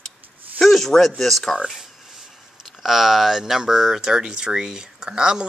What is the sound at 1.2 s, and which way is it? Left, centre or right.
Speech, centre.